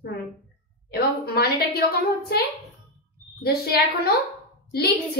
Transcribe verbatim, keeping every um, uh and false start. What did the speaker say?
হুম এবং মানেটা কিরকম হচ্ছে যে সে এখনো লিখছে।